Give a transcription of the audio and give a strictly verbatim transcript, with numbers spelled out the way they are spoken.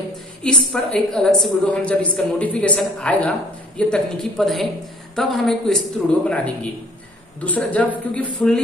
इस पर एक अलग से वीडियो हम जब इसका नोटिफिकेशन आएगा, ये तकनीकी पद है, तब हम एक विस्तृत वीडियो बना देंगे। दूसरा, जब क्योंकि फुल्ली।